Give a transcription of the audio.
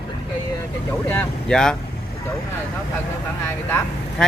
Cây chủ đi ha. Dạ. Cây chủ này tháo thân nó khoảng 28.